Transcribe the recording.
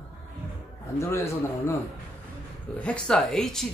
안드로이드에서 나오는 그 헥사 H.